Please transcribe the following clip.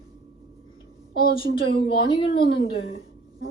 아, 진짜 여기 많이 길렀는데.